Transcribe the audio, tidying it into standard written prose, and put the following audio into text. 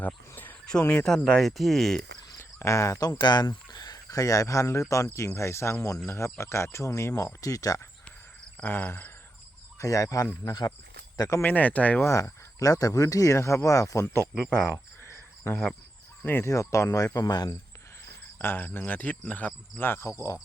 ครับ ช่วงนี้ท่านใดที่ ต้องการ ขยายพันธุ์หรือตอนกิ่งไผ่ซางหม่นนะครับ อากาศช่วงนี้เหมาะที่จะ ขยายพันธุ์นะครับ แต่ก็ไม่แน่ใจว่าแล้วแต่พื้นที่นะครับว่าฝนตกหรือเปล่า นะครับ นี่ที่เราตอนไว้ประมาณ1 อาทิตย์นะครับรากเขาก็ออก